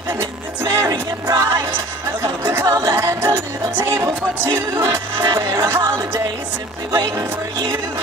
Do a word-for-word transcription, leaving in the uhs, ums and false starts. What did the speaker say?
Evening that's merry and bright, a Coca-Cola and a little table for two, where a holiday is simply waiting for you.